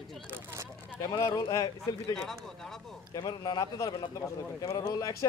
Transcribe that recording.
Camera roll, হ্যাঁ selfie থেকে camera, না না আপনি দাঁড়াবেন, আপনি বসে থাকবেন। Camera roll, action.